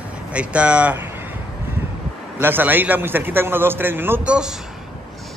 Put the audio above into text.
Ahí está Plaza La Isla, muy cerquita, unos 2, 3 minutos.